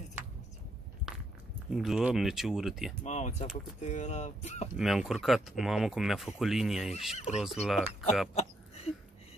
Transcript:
Doamne, ce urât e. Mamă, ți-a făcut ăla. Mi-a încurcat. Mamă, cum mi-a făcut linia, ești prost la cap.